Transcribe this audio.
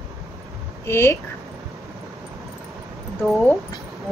1, 2।